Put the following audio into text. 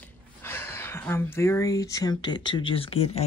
I'm very tempted to just get a